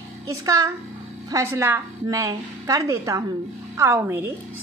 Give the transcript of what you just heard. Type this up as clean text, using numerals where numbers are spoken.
इसका फैसला मैं कर देता हूँ, आओ मेरे।